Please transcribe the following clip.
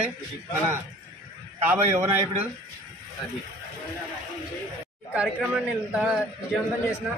మన కాబోయే యువ నాయకుడు. ఈ కార్యక్రమాన్ని ఇంత విజయవంతం చేసిన.